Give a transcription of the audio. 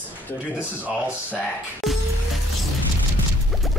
Dude, this is all sack.